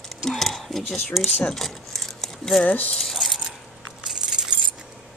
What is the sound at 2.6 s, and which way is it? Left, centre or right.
Speech, left.